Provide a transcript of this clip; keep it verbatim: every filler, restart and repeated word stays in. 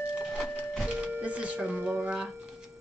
This is from Laura.